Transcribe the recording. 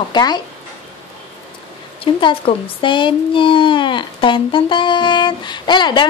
Một cái. Chúng ta cùng xem nha. Tan tan tan. Đây là đơn.